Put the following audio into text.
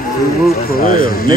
For real.